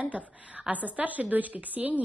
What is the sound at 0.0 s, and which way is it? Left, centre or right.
A woman's voice, right.